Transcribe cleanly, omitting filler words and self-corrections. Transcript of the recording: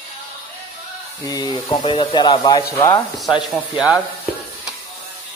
E comprei da Terabyte lá, site confiável.